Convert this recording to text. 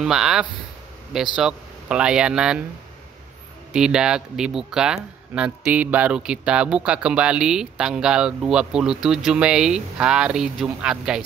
Maaf, besok pelayanan tidak dibuka. Nanti baru kita buka kembali tanggal 27 Mei, hari Jumat, guys.